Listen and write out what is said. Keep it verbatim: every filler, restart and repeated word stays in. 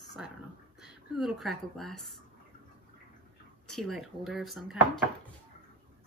I don't know, a little crackle glass tea light holder of some kind.